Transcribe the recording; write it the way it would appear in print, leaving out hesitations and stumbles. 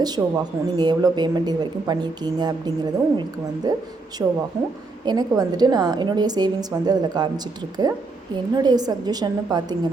Show ஆகும். நீங்கள் எவ்வளோ பேமெண்ட் இது வரைக்கும் பண்ணியிருக்கீங்க அப்படிங்கிறதும் உங்களுக்கு வந்து ஷோ ஆகும். எனக்கு வந்துட்டு நான் என்னுடைய சேவிங்ஸ் வந்து அதில் காமிச்சிட்ருக்கு. என்னுடைய சஜஷன்னு பார்த்தீங்கன்னா.